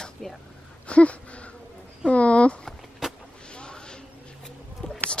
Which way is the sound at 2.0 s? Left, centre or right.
Left.